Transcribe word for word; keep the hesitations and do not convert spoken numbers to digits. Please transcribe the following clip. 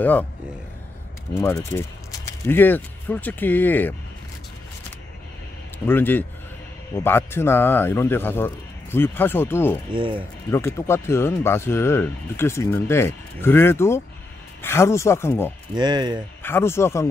예. 정말 이렇게 이게 솔직히 물론 이제 뭐 마트나 이런 데 가서 구입하셔도 예. 이렇게 똑같은 맛을 느낄 수 있는데, 그래도 바로 수확한 거, 예, 예. 바로 수확한.